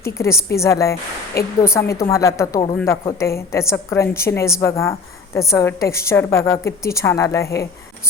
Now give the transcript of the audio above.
किती क्रिस्पी झाला आहे. एक डोसा मी तुम्हाला आता तोडून दाखवते. त्याचं क्रंचीनेस बघा, त्याचं टेक्स्चर बघा, किती छान आलं आहे.